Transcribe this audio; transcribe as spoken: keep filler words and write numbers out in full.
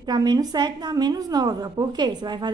Para menos sete dá menos nove, ó. Por quê? Você vai fazer